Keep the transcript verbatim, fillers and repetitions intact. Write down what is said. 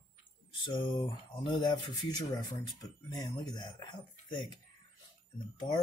So I'll know that for future reference, but man, look at that, how thick. And the bar.